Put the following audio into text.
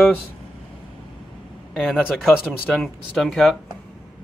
And that's a custom stem cap.